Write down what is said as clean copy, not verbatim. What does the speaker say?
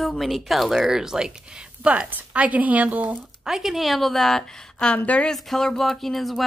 many colors, like, but I can handle that. There is color blocking as well.